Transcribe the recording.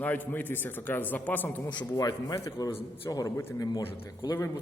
Навіть митися, як то кажуть, з запасом, тому що бувають моменти, коли ви цього робити не можете. Коли ви